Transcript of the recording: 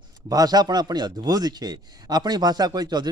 ભાષા પણ આપણી અદ્ભુત છે. આપણી ભાષા કોઈ ચૌધરી.